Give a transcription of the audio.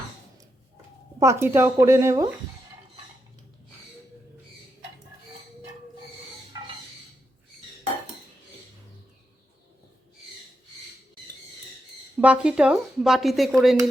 বাকিটাও করে নেব। বাকিটাও বাটিতে করে নিলাম।